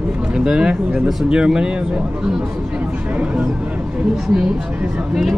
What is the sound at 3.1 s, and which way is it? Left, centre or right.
Speech, right.